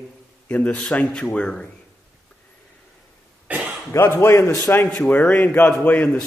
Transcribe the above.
in the sanctuary. God's way in the sanctuary and God's way in the